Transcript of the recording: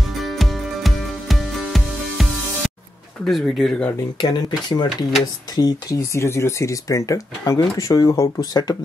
Today's video regarding Canon Pixma TS3300 series printer. I'm going to show you how to set up